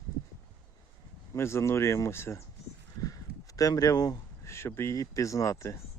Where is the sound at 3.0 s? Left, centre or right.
Left.